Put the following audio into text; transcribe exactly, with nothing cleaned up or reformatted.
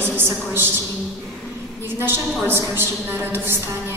Z wysokości. Niech nasza Polska wśród narodów stanie.